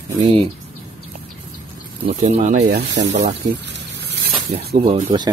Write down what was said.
Ini kemudian mana ya sampel lagi ya, aku bawa dua.